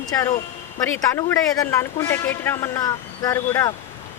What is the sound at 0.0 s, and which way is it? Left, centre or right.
A man's voice, centre.